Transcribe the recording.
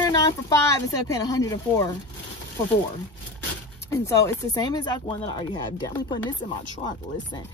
109 for 5 instead of paying 104 for 4. And so it's the same exact one that I already have. Definitely putting this in my trunk. Listen.